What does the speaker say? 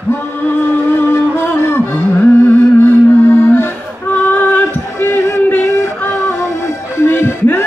Hat in den Arm mich.